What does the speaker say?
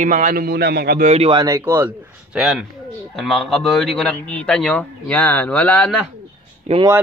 Mga ano muna mga ka-birdie, one eye cold. So yan. Yan mga ka-birdie, kung nakikita nyo. Yan, wala na. Yung one